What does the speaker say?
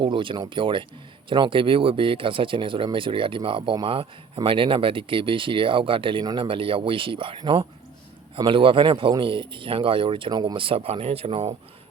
လို့ကျွန်တော်ပြောတယ်ကျွန်တော် KB Wave Pay ကန်ဆက်ချင်တယ်ဆိုတဲ့မိတ်ဆွေတွေကဒီမှာအပေါ်မှာအမိုင်တဲ့နံပါတ်ဒီ KB ရှိတယ်အောက်က Telenor နံပါတ်လေးက Wave ရှိပါတယ်နော်အမလိုအပ်ဖဲနဲ့ဖုန်းတွေရန်ကရောကျွန်တော်ကိုမဆက်ပါနဲ့ကျွန်တော်။